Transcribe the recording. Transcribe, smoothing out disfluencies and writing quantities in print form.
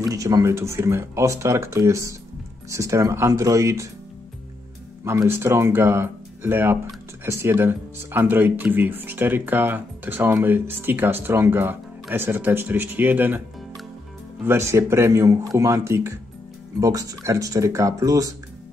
Widzicie, mamy tu firmy Ostark, to jest systemem Android. Mamy Stronga Leap S1 z Android TV w 4K. Tak samo mamy Sticka Stronga SRT41, wersję Premium Humantic Box R4K+.